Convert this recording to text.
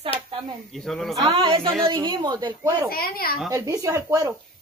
Exactamente. Y solo lo Ah, eso no dijimos, del cuero. Yesenia. El vicio es el cuero.